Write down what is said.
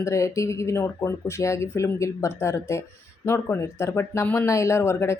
ಅಂದರೆ ಟಿವಿ ಗಿವಿ ನೋಡ್ಕೊಂಡು ಖುಷಿಯಾಗಿ ಫಿಲ್ಮ್ ಗಿಲ್ಮ್ ಬರ್ತಾ ಇರುತ್ತೆ, ನೋಡ್ಕೊಂಡಿರ್ತಾರೆ. ಬಟ್ ನಮ್ಮನ್ನು ಎಲ್ಲಾರು ಹೊರ್ಗಡೆ.